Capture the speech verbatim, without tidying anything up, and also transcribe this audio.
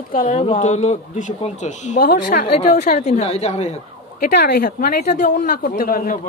Colour হলুদটা হলো দুইশো পঞ্চাশ। বহর এটাও সাড়ে তিন হাত। এটা আড়াই হাত। এটা আড়াই হাত, মানে এটা দিয়ে ওড়না করতে পারবে।